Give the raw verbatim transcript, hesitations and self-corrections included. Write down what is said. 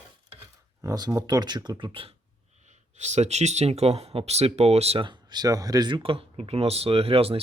У нас в моторчику тут все чистенько, обсипалося вся грязюка. Тут у нас е, грязний.